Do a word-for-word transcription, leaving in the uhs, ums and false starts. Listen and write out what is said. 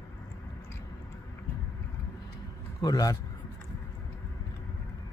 Good lad.